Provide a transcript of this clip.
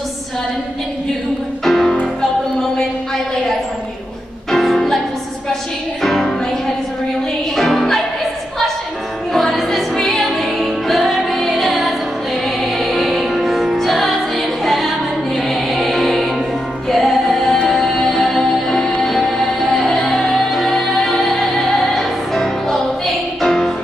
Sudden and new. I felt the moment I laid eyes on you. My pulse is rushing, my head is reeling, my face is flushing. What is this feeling? Fervent as a flame, doesn't have a name. Yes. Loathing.